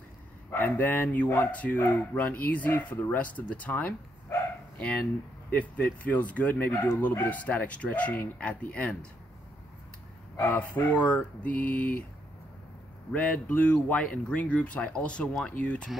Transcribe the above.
And then you want to run easy for the rest of the time. And if it feels good, maybe do a little bit of static stretching at the end. For the red, blue, white, and green groups, I also want you to